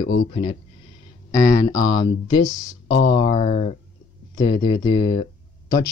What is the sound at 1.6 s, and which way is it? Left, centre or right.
Speech, centre.